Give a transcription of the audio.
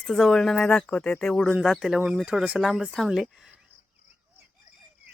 जवळनं नाही दाखवते, ते उडून जातील म्हणून मी थोडंसं लांबच थांबले.